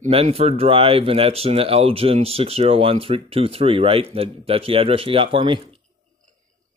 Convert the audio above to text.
Menford Drive, and that's in Elgin 60123, right? That's the address you got for me?